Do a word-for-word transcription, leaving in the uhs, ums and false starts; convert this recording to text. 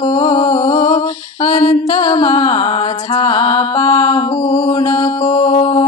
अंत माझा पाहू नको.